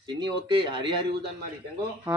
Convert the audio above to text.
Sini okey, hari-hari hujan mari tengok.